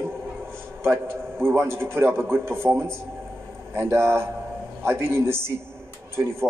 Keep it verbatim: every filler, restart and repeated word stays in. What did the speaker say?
But we wanted to put up a good performance, and uh, I've been in this seat twenty-four.